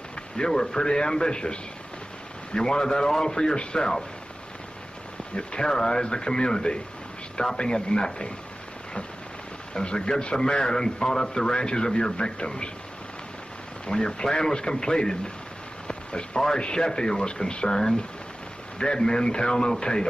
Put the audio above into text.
You were pretty ambitious. You wanted that oil for yourself. You terrorized the community, stopping at nothing. And as a good Samaritan, bought up the ranches of your victims. When your plan was completed, as far as Sheffield was concerned, dead men tell no tales.